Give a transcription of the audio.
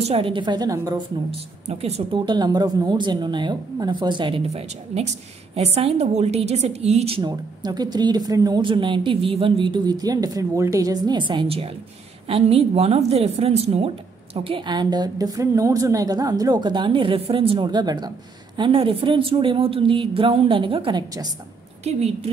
To identify the number of nodes. Okay, so total number of nodes ఎన్ని ఉన్నాయో మనం first identify చేయాలి. Next, assign the voltages at each node. Okay, three different nodes ఉన్నాయంటే V1, V2, V3 and different వోల్టేజెస్ని assign చేయాలి. And make one of the reference node. Okay, and different nodes ఉన్నాయి కదా, అందులో ఒక దాన్ని reference నోడ్గా పెడదాం. And ఆ రిఫరెన్స్ నోడ్ ఏమవుతుంది, గ్రౌండ్ అనిగా కనెక్ట్ చేస్తాం. Okay, we